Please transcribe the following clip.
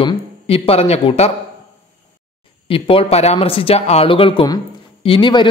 ഇപ്പറഞ്ഞ കൂട്ടർ. ഇപ്പോൾ പരാമർശിച്ച ആളുകൾക്കും ഇനി വരുന്ന.